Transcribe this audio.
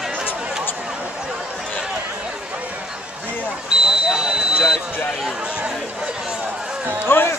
Yeah. Jai. Oh, yeah.